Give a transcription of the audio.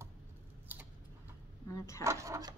Okay.